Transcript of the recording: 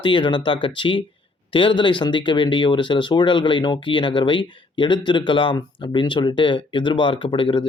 ஜனதா கட்சி தேர்தலை சந்திக்க வேண்டிய ஒரு சில சூழல்களை நோக்கிய நகர்வை எடுத்திருக்கலாம் அப்படின்னு சொல்லிட்டு எதிர்பார்க்கப்படுகிறது.